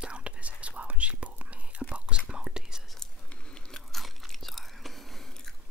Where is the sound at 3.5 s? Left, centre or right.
Centre.